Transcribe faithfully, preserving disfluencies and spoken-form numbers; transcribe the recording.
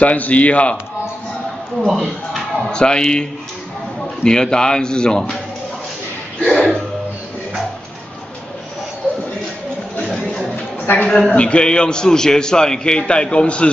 三十一号，三一，你的答案是什么？你可以用数学算，也可以带公式。